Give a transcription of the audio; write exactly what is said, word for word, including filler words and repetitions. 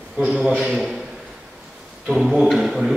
Кожну вашу турботу о